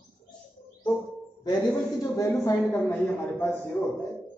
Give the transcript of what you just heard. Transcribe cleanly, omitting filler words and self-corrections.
तो वेरिएबल की जो वैल्यू फाइंड करना ही हमारे पास जीरो होता है।